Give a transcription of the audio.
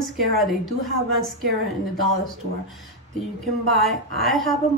Mascara, they do have mascara in the dollar store that you can buy. I haven't